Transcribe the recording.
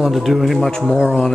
To do any much more on